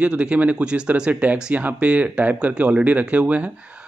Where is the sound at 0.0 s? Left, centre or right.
Centre.